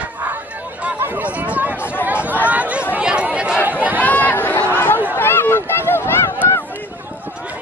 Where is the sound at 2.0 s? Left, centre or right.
Centre.